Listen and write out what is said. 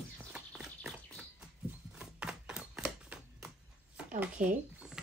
Okay.